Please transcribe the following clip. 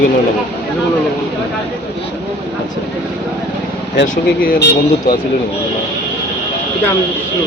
যোগেন্দ্রনগর। আচ্ছা, এর সঙ্গে কি এর বন্ধুত্ব আছিল না? এটা আমি।